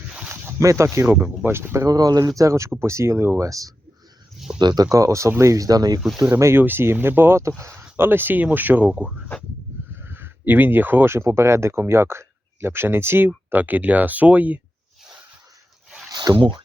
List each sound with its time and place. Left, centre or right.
0.1 s a sound: centre
0.4 s speech: right
1.0 s speech: centre
1.9 s speech: right
2.4 s speech: right
4.4 s a sound: centre
4.6 s speech: right
6.1 s speech: right
8.9 s speech: centre
9.9 s speech: right
16.1 s speech: right